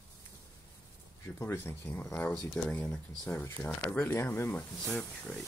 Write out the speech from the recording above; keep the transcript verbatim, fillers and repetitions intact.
You're probably thinking, what the hell is he doing in a conservatory? I, I really am in my conservatory.